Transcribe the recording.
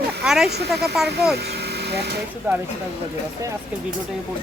250 টাকা পার গজ। একটাই শুধু 250 টাকা গজের আছে। আজকের ভিডিওটা এই।